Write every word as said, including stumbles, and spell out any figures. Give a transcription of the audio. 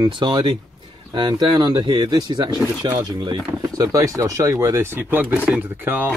And tidy. And down under here, this is actually the charging lead. So basically, I'll show you where this, you plug this into the car.